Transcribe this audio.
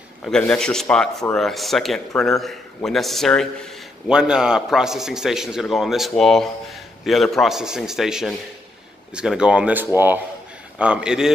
I've got an extra spot for a second printer when necessary. One processing station is going to go on this wall. The other processing station is going to go on this wall. It